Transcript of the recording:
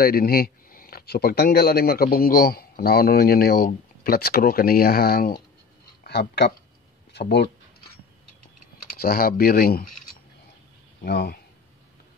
Dinhi. So pagtanggal ani mga kabunggo, naon ninyo ni og flat screw kaniyahang hub cap sa bolt sa hub bearing. No.